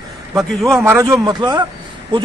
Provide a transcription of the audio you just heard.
बाकी जो हमारा जो मसला है वो।